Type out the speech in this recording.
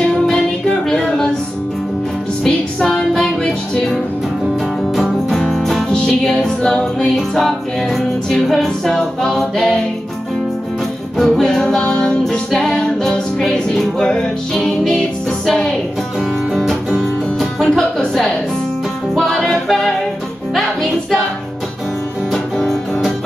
Too many gorillas to speak sign language too. She gets lonely talking to herself all day. Who will understand those crazy words she needs to say? When Coco says, water bird, that means duck.